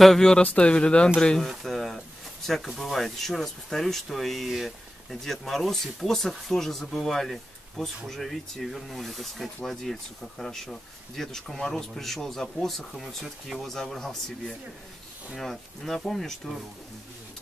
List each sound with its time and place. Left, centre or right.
0.0 s speech: centre
0.4 s speech: left
1.5 s a sound: centre
2.4 s speech: centre